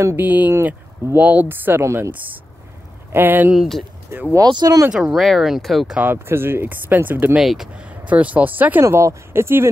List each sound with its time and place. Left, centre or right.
0.2 s speech: right
1.8 s speech: right
3.1 s speech: right
3.5 s speech: centre
4.4 s speech: right
4.9 s speech: centre
6.1 s speech: right
7.4 s speech: centre
7.7 s speech: right
8.8 s speech: right